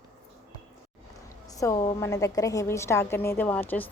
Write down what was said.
So మన దగ్గర heavy stock అనేది వాచెస్.